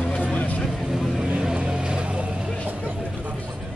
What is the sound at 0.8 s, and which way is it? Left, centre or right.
Vehicle, centre.